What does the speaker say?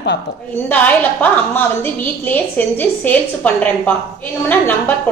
பார்ப்போம். இந்த ஆயிலப்பா அம்மா வந்து வீட்லயே செஞ்சு சேல்ஸ் பண்றேன்ப்பா. வேணும்னா நம்பர்.